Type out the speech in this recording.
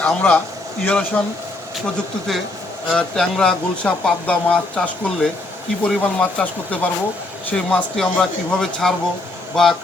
আমরা ইয়ারেশন প্রযুক্তিতে ট্যাংরা, গুলশা, পাবদা মাছ চাষ করলে কি পরিমাণ মাছ চাষ করতে পারবো, সেই মাছটি আমরা কিভাবে ছাড়বো বা